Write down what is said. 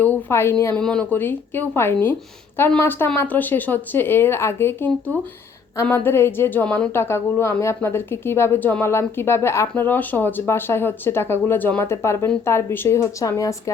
কেউ পাইনি, আমি মনে করি কেউ পাইনি, কারণ মাসটা মাত্র শেষ হচ্ছে। এর আগে কিন্তু আমাদের এই যে জমানো টাকাগুলো আমি আপনাদেরকে কিভাবে জমালাম, কিভাবে আপনারাও সহজ বাসায় হচ্ছে টাকাগুলো জমাতে পারবেন তার বিষয় হচ্ছে আমি আজকে।